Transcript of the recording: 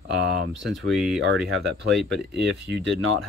Since we already have that plate, but if you did not